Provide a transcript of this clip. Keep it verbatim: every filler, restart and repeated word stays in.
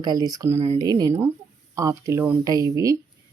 వంకాయలు తీసుకున్నానండి నేను, హాఫ్ కిలో ఉంటాయి ఇవి.